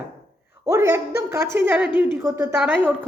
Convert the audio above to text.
ওর একদম কাছে যারা ডিউটি করতো তারাই ওর।